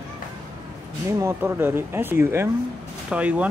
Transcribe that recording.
Ini motor dari SUM Taiwan.